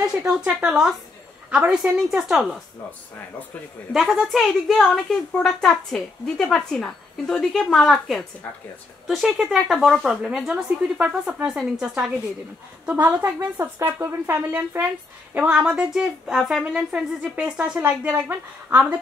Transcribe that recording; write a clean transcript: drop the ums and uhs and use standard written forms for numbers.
সেটা হচ্ছে একটা লস, আবার ওই সেন্ডিং চার্জটাও লস। লস, হ্যাঁ, লস প্রজেক্ট হয়ে যাচ্ছে। দেখা যাচ্ছে এদিক দিয়ে অনেকে প্রোডাক্ট চাচ্ছে, দিতে পারছি না, কিন্তু ওইদিকে মাল আটকে আছে। আটকে আছে। তো সেই ক্ষেত্রে একটা বড় প্রবলেম। এর জন্য সিকিউরিটি পারপাস আপনারা সেন্ডিং চার্জটা আগে দিয়ে দেবেন। তো ভালো থাকবেন, সাবস্ক্রাইব করবেন family and friends, এবং আমাদের যে ফ্যামিলি অ্যান্ড ফ্রেন্ডসের যে পেজটা আছে লাইক দিয়ে রাখবেন। আমাদের।